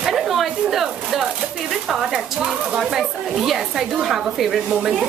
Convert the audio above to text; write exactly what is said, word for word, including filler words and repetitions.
I don't know, I think the, the, the favorite part actually about my, yes, I do have a favorite moment.